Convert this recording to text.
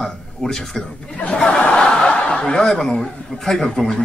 俺しか好きだろうと。刃の大河とともに。